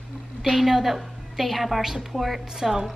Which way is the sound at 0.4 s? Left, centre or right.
Centre.